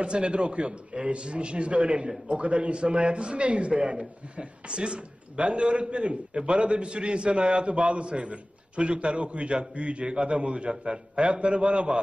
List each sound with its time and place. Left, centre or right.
0.0 s a man's voice: right